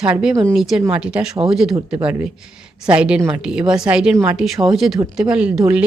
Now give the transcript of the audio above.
ছাড়বে এবং নিচের মাটিটা সহজে ধরতে পারবে, সাইডের মাটি। এবার সাইডের মাটি সহজে ধরলে।